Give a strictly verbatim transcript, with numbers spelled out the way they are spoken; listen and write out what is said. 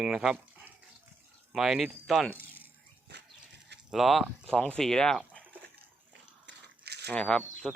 นะครับ ไมนิตัน ล้อสองสี่แล้ว นี่ครับชุด